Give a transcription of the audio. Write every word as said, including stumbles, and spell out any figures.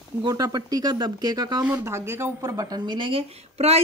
गोटा पट्टी का दबके का काम और धागे का ऊपर बटन मिलेंगे। प्राइस।